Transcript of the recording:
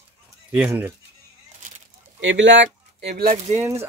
300। এইবিলাক জিন্স।